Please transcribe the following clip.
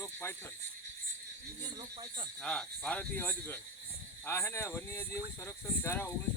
Python. હા, ભારતીય અજગર. આ છે ને વન્યજીવ સંરક્ષણ ધારા 19.